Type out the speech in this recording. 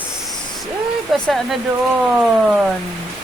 Ay, basa na doon.